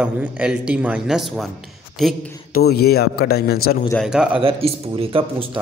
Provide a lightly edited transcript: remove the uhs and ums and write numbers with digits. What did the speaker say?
हूँ LT -1, ठीक। तो ये आपका डायमेंशन हो जाएगा अगर इस पूरे का पूछता।